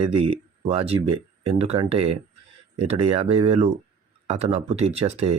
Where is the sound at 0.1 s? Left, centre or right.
Right.